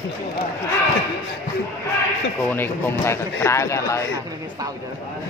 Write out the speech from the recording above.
គោនេះកំពុងតែកក្រើកឥឡូវ។